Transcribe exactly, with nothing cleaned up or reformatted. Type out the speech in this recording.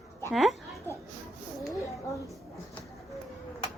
হ্যাঁ।